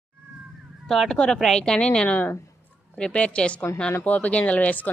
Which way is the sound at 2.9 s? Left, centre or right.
Centre.